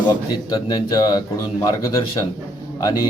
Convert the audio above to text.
बाबतीत तज्ज्ञांच्याकडून मार्गदर्शन आणि.